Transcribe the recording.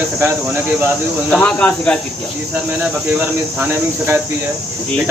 शिकायत होने के बाद भी कहाँ कहाँ शिकायत की थी? जी सर, मैंने बकेवर में थाने में शिकायत की है।